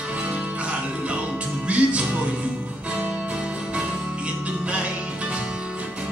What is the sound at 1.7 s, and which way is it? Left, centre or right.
Music, right.